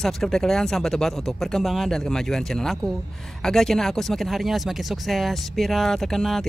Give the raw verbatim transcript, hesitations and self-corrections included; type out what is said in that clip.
Subscribe dari kalian sangat bantu banget untuk perkembangan dan kemajuan channel aku, agar channel aku semakin harinya semakin sukses, viral, terkenal.